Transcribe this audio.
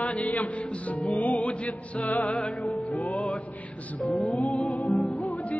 Сбудется любовь, сбудется.